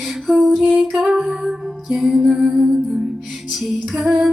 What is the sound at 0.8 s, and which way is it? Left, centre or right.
Music, centre.